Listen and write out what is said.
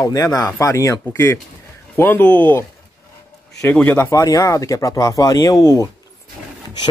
Né, na farinha, porque quando chega o dia da farinhada, que é pra torrar farinha, o